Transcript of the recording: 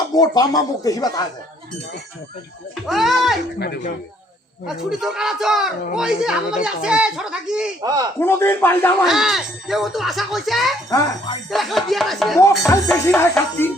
মোর বাপ মা মোক দেখিবা চাহেছে। ওই! আর ছুটি দরকার আছে ওর। ওই যে আমার বাড়ি আছে, ছোট থাকি। কোনোদিন বাড়ি যাও নাই। হ্যাঁ, কেউ তো আশা করছে। হ্যাঁ। এখন বিয়ে আছে। মোক খালি বেশি নাই, খালি তিন।